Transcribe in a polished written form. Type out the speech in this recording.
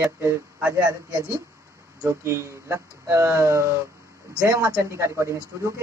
फिर अजय आदित्य जी, जो कि जय माँ चंडिका रिकॉर्डिंग स्टूडियो के।